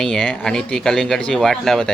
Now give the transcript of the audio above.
नाही आहे आणि ती कलिंगडची वाट लावत आहे.